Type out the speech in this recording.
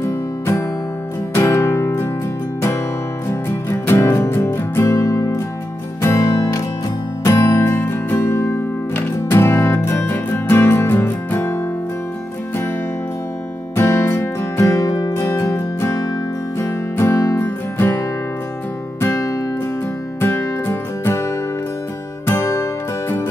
(no speech)